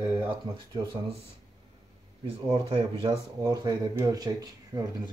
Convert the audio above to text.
Atmak istiyorsanız biz orta yapacağız. Ortayı da bir ölçek gördüğünüz.